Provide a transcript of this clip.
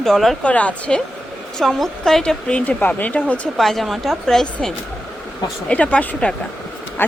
Dollar করা আছে, চমৎকার এটা প্রিন্টে পাবেন। এটা হচ্ছে পায়জামাটা, প্রাইস সেম, এটা 500 টাকা।